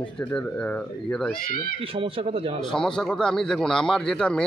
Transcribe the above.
স্টেটের ইয়েরা এসেছিলেন। কি সমস্যার কথা জানালেন? সমস্যার কথা আমি দেখুন, আমার যেটা মেন।